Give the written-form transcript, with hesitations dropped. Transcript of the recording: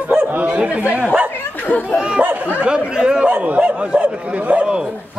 Você quem é? O Gabriel! Mas olha que legal!